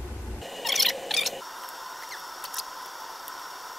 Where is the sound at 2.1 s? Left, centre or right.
Centre.